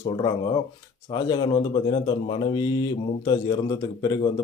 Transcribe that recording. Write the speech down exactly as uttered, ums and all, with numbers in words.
சொல்கிறாங்க. ஷாஜகான் வந்து பார்த்திங்கன்னா தன் மனைவி மும்தாஜ் இறந்ததுக்கு பிறகு வந்து.